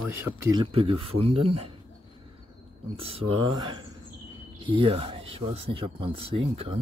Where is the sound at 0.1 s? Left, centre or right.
Centre.